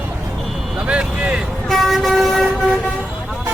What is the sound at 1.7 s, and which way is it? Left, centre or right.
Vehicle, centre.